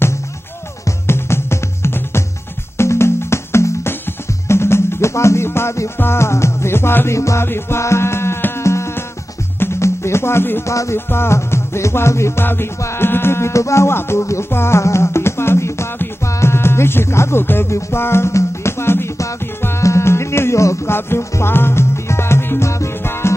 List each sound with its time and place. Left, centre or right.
1.0 s music: left
7.2 s music: left
7.4 s music: left
8.6 s insect: left
9.6 s music: left
10.6 s music: left
11.1 s music: left